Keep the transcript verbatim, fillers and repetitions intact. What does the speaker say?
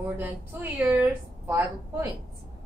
More than two years, five points.